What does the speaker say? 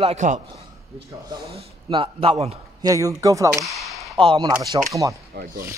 That cup. Which cup? That one there? Nah, that one. Yeah, you go for that one. Oh, I'm going to have a shot. Come on. All right, go on.